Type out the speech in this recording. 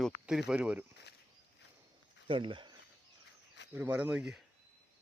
ഒത്തിരി പേര് വരും. ഇതാണല്ലേ ഒരു മരം നോക്കി.